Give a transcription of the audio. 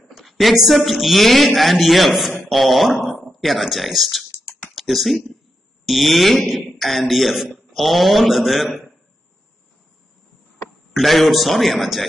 Except A and F are energized. You see, A and F, all other diodes are energized.